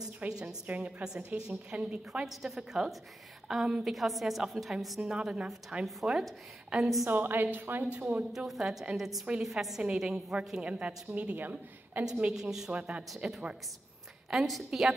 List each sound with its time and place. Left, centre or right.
0.2 s a woman's voice: right
1.0 s a woman's voice: centre
2.2 s a woman's voice: centre
7.1 s a woman's voice: right
8.3 s a woman's voice: centre; by 12.0 s right
12.2 s a woman's voice: centre
12.7 s a woman's voice: right
13.1 s a woman's voice: centre